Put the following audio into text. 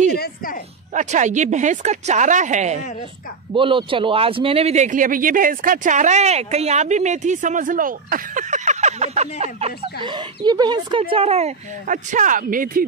भैंस का है। अच्छा, ये भैंस का चारा है। बोलो, चलो आज मैंने भी देख लिया भाई, ये भैंस का चारा है। कहीं आप भी मेथी समझ लो। ये भैंस का चारा है। अच्छा, मेथी।